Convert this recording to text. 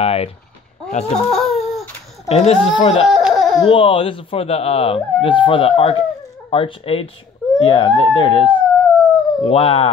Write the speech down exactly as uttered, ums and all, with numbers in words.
That's the, and this is for the, whoa, this is for the, uh, this is for the Arc, Arch H. Yeah, th there it is. Wow.